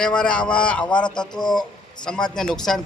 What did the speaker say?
વારે આવા આવારા તત્વો સમાજને નુકસાન.